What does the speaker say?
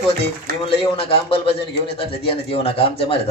होते. मी म्हणलं येऊ नका, अंमलबजावणी घेऊन येत असले ध्यानात येऊ नका आमच्या मारे.